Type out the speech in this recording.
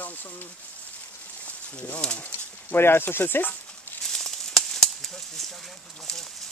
Var det jeg som skjøt sist?